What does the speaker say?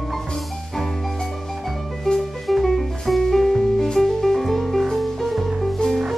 (no speech)